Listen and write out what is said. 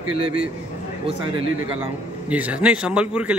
के लिए भी बहुत सारी रैली निकाला हूँ। जी सर, नहीं, संबलपुर के लिए।